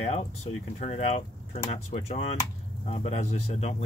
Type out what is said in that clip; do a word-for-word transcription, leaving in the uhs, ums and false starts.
Out, so you can turn it out, turn that switch on, uh, but as I said, don't leave.